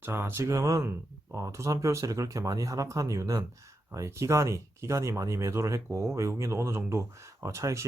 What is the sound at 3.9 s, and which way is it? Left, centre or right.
Speech, right.